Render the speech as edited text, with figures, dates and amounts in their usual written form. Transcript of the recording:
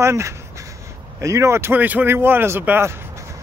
And you know what 2021 is about.